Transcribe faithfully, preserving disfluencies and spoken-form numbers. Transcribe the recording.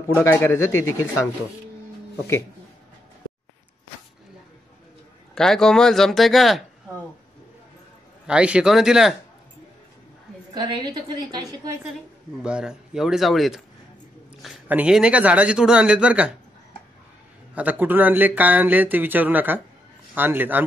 पुढं काय करायचं ते देखील सांगतो. ओके. काय कोमल, जमतंय का? हो. आई शिकव ना तिला. करायला तर कधी काय शिकवायचं रे? बरं, एवढेच आवळे आहेत. आणि हे नाही का झाडाचे तोडून आणलेत बरं का. आता कुठून आणले, काय आणले ते विचारू नका, आणलेत. आम-